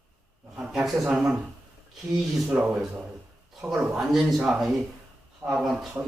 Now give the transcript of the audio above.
한 100세 살면 기지수라고 해서 턱을 완전히 정확하게 하관 턱.